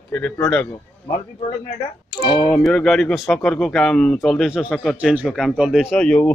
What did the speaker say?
के अरे प्रडक्ट हो, मारुति प्रडक्ट न एउटा। मेरो गाडीको सक्करको काम चल्दैछ, सक्कर चेन्जको काम चल्दैछ। यो।